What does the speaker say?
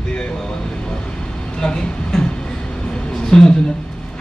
Hindi ay bawal. Lagi. Sunod, sunod.